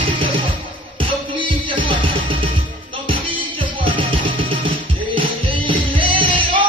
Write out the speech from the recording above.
Hey, hey, hey.